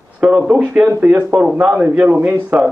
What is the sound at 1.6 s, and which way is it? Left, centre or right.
Speech, right.